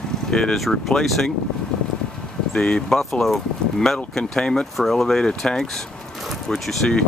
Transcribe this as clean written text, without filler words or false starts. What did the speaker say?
It is replacing the Buffalo metal containment for elevated tanks, which you see